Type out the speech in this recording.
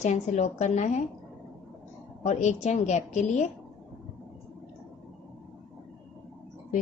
चैन से लॉक करना है और एक चैन गैप के लिए। फिर।